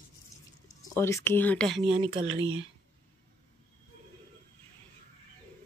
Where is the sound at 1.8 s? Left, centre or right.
Centre.